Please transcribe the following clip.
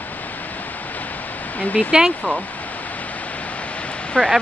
And be thankful for